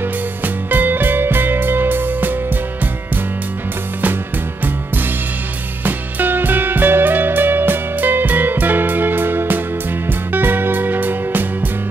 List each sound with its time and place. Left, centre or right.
0.4 s music: right
5.9 s music: right